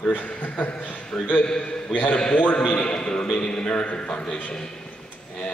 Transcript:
Very good. We had a board meeting of the Romanian American Foundation.